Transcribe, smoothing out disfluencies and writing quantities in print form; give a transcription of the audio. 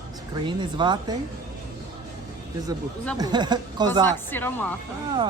З країни звати? Я забув. Забув. Козак. Козак Сіромаха.